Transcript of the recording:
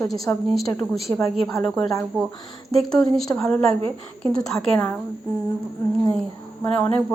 যে সব জিনিসটা একটু গুছিয়ে বাগিয়ে ভালো করে রাখবো, দেখতেও জিনিসটা ভালো লাগবে, কিন্তু থাকে না। মানে অনেক।